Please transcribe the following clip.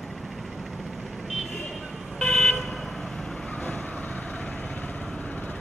(no speech)